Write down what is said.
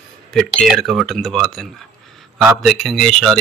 फिर टेयर का बटन दबा देना है। आप देखेंगे इशारे।